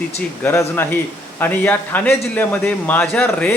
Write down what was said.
ची गरज नाही आणि या ठाणे जिल्ह्यामध्ये माझ्या.